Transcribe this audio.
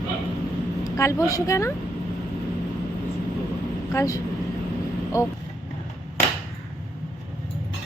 কাল পরশু কেন? কাল ও।